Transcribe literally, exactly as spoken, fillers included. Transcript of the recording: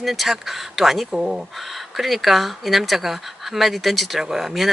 차도 아니고. 그러니까 이 남자가 한마디 던지더라고요. 미안하다.